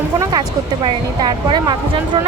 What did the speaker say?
কোনো কাজ করতে পারিনি। তারপরে মাথা যন্ত্রণা।